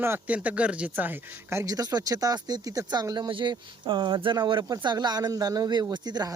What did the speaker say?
अत्यंत गरजेचं आहे, कारण जिथं स्वच्छता असते तिथं चांगलं म्हणजे जनावरं पण चांगलं आनंदानं व्यवस्थित राहतात.